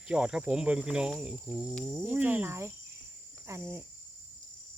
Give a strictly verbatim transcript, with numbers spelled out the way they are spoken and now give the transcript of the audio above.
ยอดครับผมเบิ่งพี่น้องโอ้โห ดีใจหลาย อัน